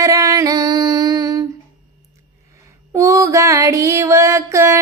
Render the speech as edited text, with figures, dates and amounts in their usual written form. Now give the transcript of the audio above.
Rann. Ugadi.